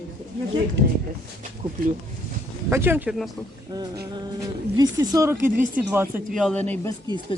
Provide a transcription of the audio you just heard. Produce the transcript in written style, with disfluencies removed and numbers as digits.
Рибне якесь куплю. Почем чернослив? 240 і 220 вялений, без кісточки.